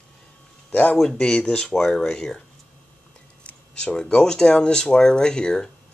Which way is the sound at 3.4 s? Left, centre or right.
Left.